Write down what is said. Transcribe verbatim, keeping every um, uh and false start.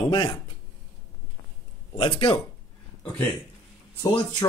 Map. Let's go. Okay, so let's try.